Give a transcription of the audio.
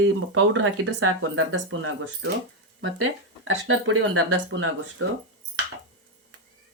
Powder ಹಾಕಿದರೆ ಸಾಕು, ಒಂದು ಅರ್ಧ ಸ್ಪೂನ್ ಆಗೋಷ್ಟು. ಮತ್ತು ಅರ್ಶಿನದ ಪುಡಿ ಒಂದು ಅರ್ಧ ಸ್ಪೂನ್ ಆಗೋಷ್ಟು.